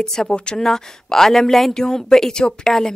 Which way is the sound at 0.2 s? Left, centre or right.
Left.